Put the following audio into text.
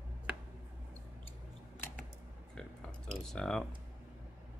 Okay, pop those out.